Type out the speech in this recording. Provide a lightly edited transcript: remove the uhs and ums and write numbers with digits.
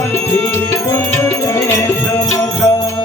(no speech)